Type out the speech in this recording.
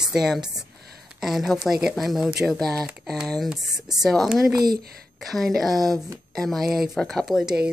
Stamps, and hopefully I get my mojo back. And so I'm going to be kind of MIA for a couple of days.